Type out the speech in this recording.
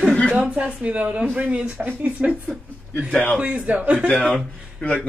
Don't test me though. Don't bring me a Chinese restaurant. You're down. Please don't. You're down. You're like,